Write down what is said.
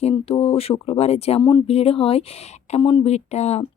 কিন্তু শুক্রবারে যেমন ভিড় হয় এমন ভিড়টা।